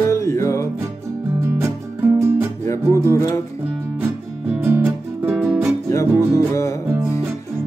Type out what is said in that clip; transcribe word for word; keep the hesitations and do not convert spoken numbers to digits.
Льет. Я буду рад, я буду рад.